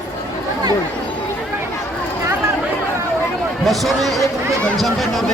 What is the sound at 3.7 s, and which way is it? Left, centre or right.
A man's voice, centre.